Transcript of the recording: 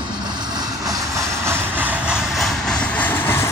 (no speech)